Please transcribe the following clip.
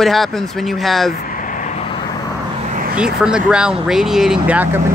What happens when you have heat from the ground radiating back up into